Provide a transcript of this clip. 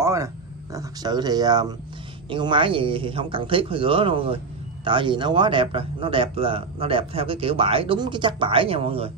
Nè. Nó thật sự thì những con máy gì thì không cần thiết phải rửa đâu mọi người, tại vì nó quá đẹp rồi, nó đẹp là nó đẹp theo cái kiểu bãi, đúng cái chất bãi nha mọi người.